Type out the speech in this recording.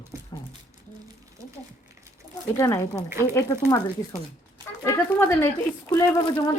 হ্যাঁ, এটা না, এটা না, এটা তোমাদের কিছু না, এটা তোমাদের না, এটা স্কুলে এভাবে জমা।